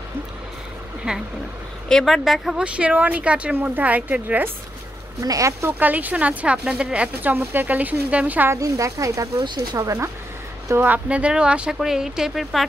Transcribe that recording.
হ্যাঁ, এবার দেখাবো শেরওয়ানি কাটের মধ্যে আরেকটা ড্রেস। মানে এত কালেকশন আছে আপনাদের, এত চমৎকার কালেকশন যদি আমি সারাদিন দেখাই তারপরেও শেষ হবে না। তো আপনাদেরও আশা করি এই টাইপের।